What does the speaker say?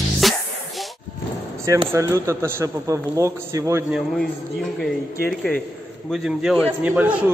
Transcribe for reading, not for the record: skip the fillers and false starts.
Всем салют, это ШПП Влог. Сегодня мы с Димкой и Керькой будем делать небольшую